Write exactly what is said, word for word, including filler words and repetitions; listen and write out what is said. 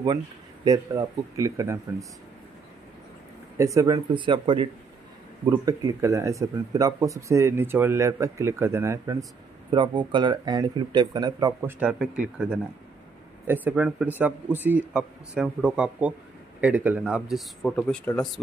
One layer पर आपको click करना है फ्रेंड्स। ऐसे फ्रेंड फिर से आपको एडिट ग्रुप पे क्लिक कर देना है। ऐसे फ्रेंड फिर आपको सबसे नीचे वाले लेयर पर क्लिक कर देना है फ्रेंड्स। फिर आपको colour and flip type करना है, फिर आपको स्टार पे क्लिक कर देना है। ऐसे फ्रेंड फिर से आप उसी आप सेम फोटो को आपको ऐड कर लेना, आप जिस फोटो पे स्टेटस।